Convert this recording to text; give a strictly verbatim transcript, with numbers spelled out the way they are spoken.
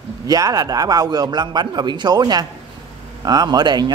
Giá là đã bao gồm lăn bánh và biển số nha. Đó, mở đèn nha.